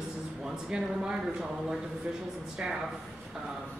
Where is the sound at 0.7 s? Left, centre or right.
Centre.